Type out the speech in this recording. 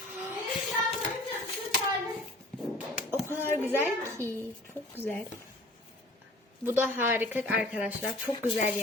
O kadar güzel ki. Çok güzel. Bu da harika arkadaşlar. Çok güzel.